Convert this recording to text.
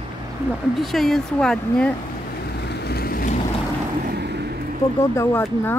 No, dzisiaj jest ładnie. Pogoda ładna.